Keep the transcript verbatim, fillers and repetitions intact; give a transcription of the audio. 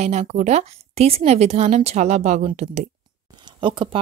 అయినా కూడా తీసిన విధానం చాలా బాగుంటుంది. ఒక.